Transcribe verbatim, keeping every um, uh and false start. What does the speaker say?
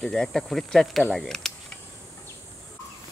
একটা খুঁটির চারটা লাগে।